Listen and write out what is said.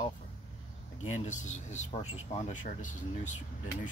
Offer. Again, this is his first responder shirt. This is the new.